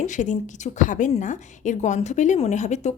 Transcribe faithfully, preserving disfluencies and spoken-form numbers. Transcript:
সেদিন কিছু খাবেন না, এর গন্ধ পেলে মনে হবে তো।